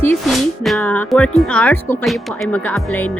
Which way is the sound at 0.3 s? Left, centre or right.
Centre.